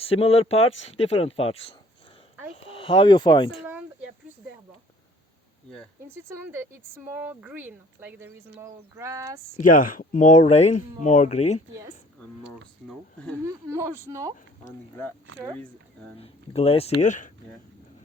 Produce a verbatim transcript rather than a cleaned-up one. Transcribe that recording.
Similar parts, different parts. I think How you find? Switzerland, il y a plus d'herbe, hein. Yeah. In Switzerland, the- it's more green. Like there is more grass. Yeah, more rain, more green. Yes. And more snow. Mhm, More snow. And gla- Sure. there is um, Glacier. Yeah.